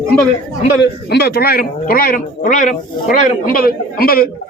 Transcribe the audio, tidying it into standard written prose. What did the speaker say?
50 50 50 900 900 900 900 50 50.